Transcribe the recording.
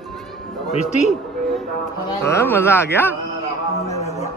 मिष्टी, हाँ मजा आ गया।